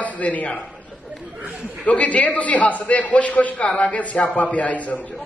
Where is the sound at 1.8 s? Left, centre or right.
Left.